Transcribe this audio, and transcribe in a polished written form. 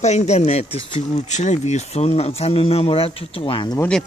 Pe internet sti cuccioli che fanno innamorare tutti quanti.